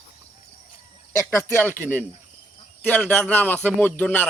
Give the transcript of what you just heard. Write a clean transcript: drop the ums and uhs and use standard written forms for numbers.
একটা তেল কিনেন, তেলটার নাম আছে মধ্য নারায়ণ।